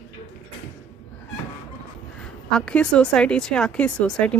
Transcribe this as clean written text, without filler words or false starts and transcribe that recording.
આખી સોસાયટી છે, આખી સોસાયટી.